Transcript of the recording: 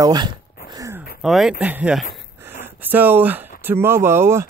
Alright, yeah. So, tomorrow,